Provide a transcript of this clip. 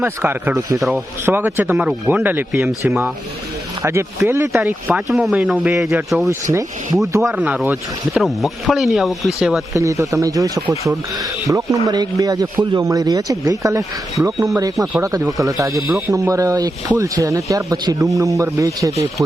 નમસ્કાર ખેડૂત મિત્રો, સ્વાગત છે તમારું ગોંડલ એપીએમસીમાં. આજે પહેલી તારીખ, પાંચમો મહિનો 2024ને બુધવારના રોજ મિત્રો, મગફળીની આવક વિશે વાત કરીએ તો તમે જોઈ શકો છો, બ્લોક નંબર 1, 2 આજે ફૂલ જોવા મળી રહ્યા છે. ગઈકાલે બ્લોક નંબર 1માં થોડાક જ વકલ હતા. આજે બ્લોક નંબર 1 ફૂલ છે અને ત્યાર પછી ડૂમ નંબર 2 છે તે ફૂલ.